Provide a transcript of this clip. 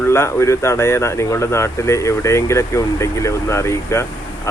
ഉള്ള ഒരു തടയണ നിങ്ങളുടെ നാട്ടിൽ എവിടെയെങ്കിലൊക്കെ ഉണ്ടെങ്കിൽ ഒന്ന് അറിയിക്കുക.